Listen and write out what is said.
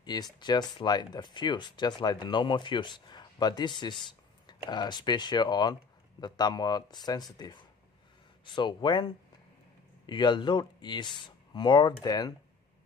Is just like the fuse, just like the normal fuse, but this is special on the thermosensitive. So when your load is more than